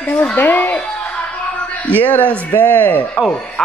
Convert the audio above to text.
That was bad? Yeah, that's bad. Oh,